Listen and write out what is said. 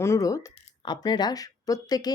অনুরোধ, আপনারা প্রত্যেকে।